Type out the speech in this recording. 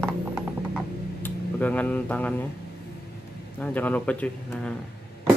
Pegangan tangannya. Nah, jangan lupa cuy. Nah.